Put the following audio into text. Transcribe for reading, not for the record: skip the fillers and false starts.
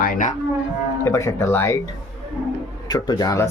আয়না, এপাশে একটা লাইট, ছোট্ট জানালা।